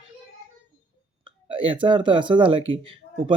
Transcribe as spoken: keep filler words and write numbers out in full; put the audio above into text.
याचा अर्थ असा झाला की उपा.